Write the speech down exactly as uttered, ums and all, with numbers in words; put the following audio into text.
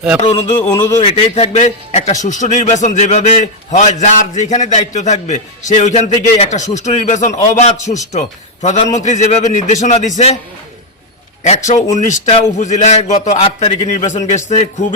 অনুরোধ অনুরোধ এটাই থাকবে, একটা সুষ্ঠু নির্বাচন যেভাবে হয়, যার যেখানে দায়িত্ব থাকবে সে ওইখান থেকে একটা সুষ্ঠু নির্বাচন, অবাধ সুষ্ঠু, প্রধানমন্ত্রী যেভাবে নির্দেশনা দিছে, একশো উনিশটা উপজেলায় গত আট তারিখে নির্বাচন গেছে, খুবই।